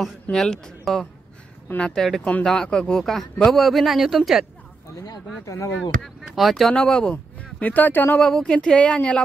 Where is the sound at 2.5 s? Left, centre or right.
Centre.